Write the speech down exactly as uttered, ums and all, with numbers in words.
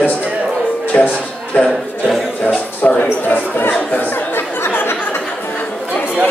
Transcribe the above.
Test, test, test, test, test. Sorry, test, test, test.